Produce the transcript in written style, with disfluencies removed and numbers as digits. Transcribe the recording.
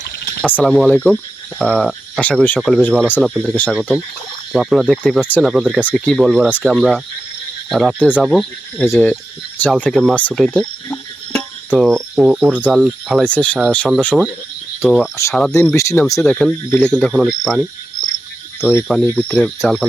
আসসালামু আলাইকুম। আশা করি সকলে বেশ ভালো আছেন। আপনাদেরকে স্বাগতম। তো আপনারা দেখতেই পাচ্ছেন আপনাদেরকে আজকে কি বলবো। আজকে আমরা রাতে যাব এই যে জাল থেকে মাছ ছুটাইতে। তো ওর জাল ফালাইছে সন্ধ্যার সময়। তো সারাদিন বৃষ্টি নামছে, দেখেন বিলে কিন্তু এখন অনেক পানি। তো এই পানির ভিতরে জাল।